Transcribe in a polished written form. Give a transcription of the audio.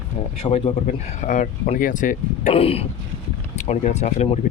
সবাই দোয়া করবেন। আর অনেকেই আছে আসলে মোটিভেট।